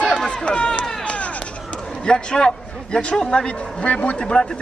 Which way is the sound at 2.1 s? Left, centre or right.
Left.